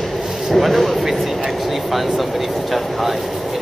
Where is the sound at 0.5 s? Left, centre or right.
Centre.